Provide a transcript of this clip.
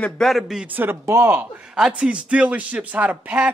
It better be to the bar. I teach dealerships how to pack.